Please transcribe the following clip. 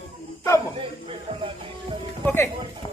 Tama. Oke.